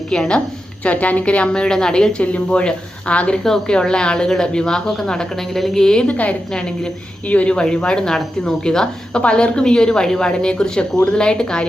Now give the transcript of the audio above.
ചോറ്റാനിക്കര അമ്മയുടെ നടയിൽ ചെല്ലുമ്പോൾ ആഗ്രഹമൊക്കെയുള്ള ആളുകൾ വിവാഹമൊക്കെ നടക്കണമെങ്കിൽ അല്ലെങ്കിൽ ഏത് കാര്യത്തിനാണെങ്കിലും ഈ ഒരു വഴിപാട് നടത്തി നോക്കുക. അപ്പോൾ പലർക്കും ഈ ഒരു വഴിപാടിനെക്കുറിച്ച് കൂടുതലായിട്ട്